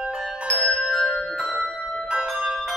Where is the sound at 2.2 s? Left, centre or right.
Centre.